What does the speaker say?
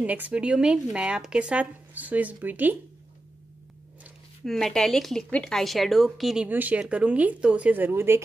Next video में मैं आपके साथ Swiss Beauty metallic liquid eye shadow की रिव्यू शेयर करूंगी, तो उसे ज़रूर देखें।